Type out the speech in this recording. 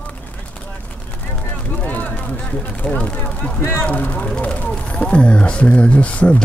It's just getting colder. Yeah, see, I just said